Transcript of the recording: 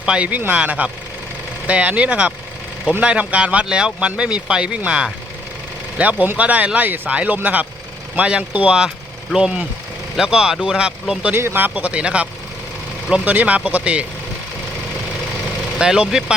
ไฟวิ่งมานะครับ แต่อันนี้นะครับ ผมได้ทำการวัดแล้วมันไม่มีไฟวิ่งมา แล้วผมก็ได้ไล่สายลมนะครับ มายังตัวลมแล้วก็ดูนะครับ ลมตัวนี้มาปกตินะครับ ลมตัวนี้มาปกติ แต่ลมที่ไป